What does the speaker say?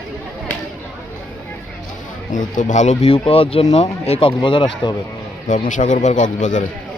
তো ভালো ভিউ পাওয়ার জন্য এই কক্সবাজার আসতে হবে, ধর্মসাগর বা কক্সবাজারে।